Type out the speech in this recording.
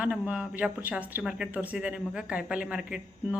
ನಮ್ಮ ಬಿಜಾಪುರ ಶಾಸ್ತ್ರಿ ಮಾರ್ಕೆಟ್ ತೋರಿಸಿದೆ ನಿಮಗೆ, ಕಾಯಿಪಲ್ಯ ಮಾರ್ಕೆಟ್ನು.